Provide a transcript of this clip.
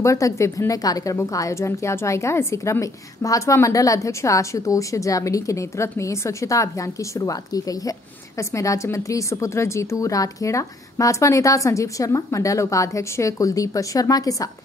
अक्टूबर तक विभिन्न कार्यक्रमों का आयोजन किया जाएगा। इसी क्रम में भाजपा मंडल अध्यक्ष आशुतोष जैमिनी के नेतृत्व में स्वच्छता अभियान की शुरुआत की गई है। इसमें राज्य मंत्री सुपुत्र जीतू राठखेड़ा, भाजपा नेता संजीव शर्मा, मंडल उपाध्यक्ष कुलदीप शर्मा के साथ